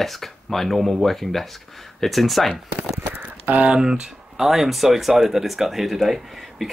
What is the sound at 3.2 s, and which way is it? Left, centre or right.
Typing, right.